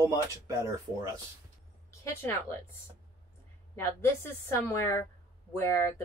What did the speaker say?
Much better for us. Kitchen outlets. Now this is somewhere where the